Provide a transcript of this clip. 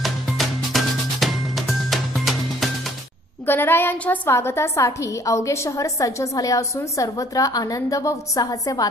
गणरायांच्या स्वागतासाठी अवघे शहर सज्ज झाले असून सर्वत्र आनंद व उत्साहाचे.